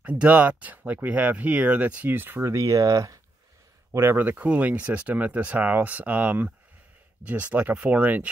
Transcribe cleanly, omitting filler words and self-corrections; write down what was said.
duct like we have here that's used for the whatever the cooling system at this house, just like a 4-inch.